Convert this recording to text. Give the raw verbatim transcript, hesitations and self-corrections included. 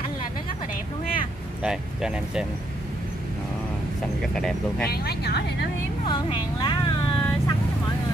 Anh là nó rất là đẹp luôn ha. Đây cho anh em xem. Đó, xanh rất là đẹp luôn ha. Hàng lá nhỏ thì nó hiếm hơn hàng lá sắn cho mọi người.